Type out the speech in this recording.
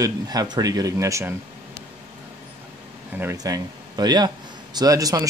Should have pretty good ignition and everything. But yeah, so I just want to